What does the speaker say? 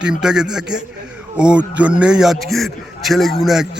টিমটাকে দেখে, ওর জন্যেই আজকের ছেলেগুলো এক।